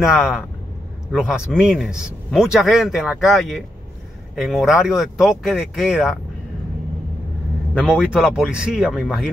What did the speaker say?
Los Jazmines. Mucha gente en la calle en horario de toque de queda. No hemos visto a la policía, me imagino.